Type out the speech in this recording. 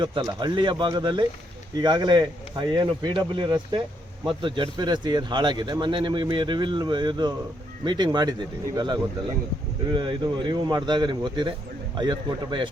ಗೊತ್ತಲ್ಲ, ಹಳ್ಳಿಯ ಭಾಗದಲ್ಲಿ ಈಗಾಗಲೇ ಏನು PW ರಸ್ತೆ ಮತ್ತು ZP ರಸ್ತೆ ಏನು ಹಾಳಾಗಿದೆ. ಮೊನ್ನೆ ನಿಮಗೆ ರಿವಿಲ್ ಇದು ಮೀಟಿಂಗ್ ಮಾಡಿದ್ದೀವಿ, ನೀವೆಲ್ಲ ಗೊತ್ತಲ್ಲ. ಇದು ರಿವ್ಯೂ ಮಾಡಿದಾಗ ನಿಮ್ಗೆ ಗೊತ್ತಿದೆ, 50 ಕೋಟಿ ರೂಪಾಯಿ.